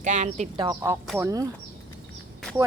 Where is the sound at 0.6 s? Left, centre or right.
Centre.